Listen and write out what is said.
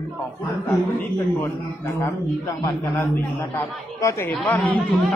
ของพุทธศาสนิกชนนะครับ จังหวัดกาฬสินธุ์นะครับ ก็จะเห็นว่ามีจุด